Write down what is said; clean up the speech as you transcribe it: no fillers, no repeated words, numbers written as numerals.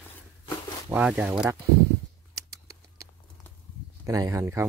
Quá trời quá đất. Cái này hành không.